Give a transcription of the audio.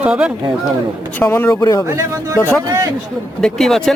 হবে? হ্যাঁ, 6 মনের উপরে হবে। দর্শক দেখতেই পাচ্ছেন।